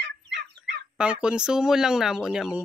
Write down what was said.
Pangkonsumo lang namo niya among.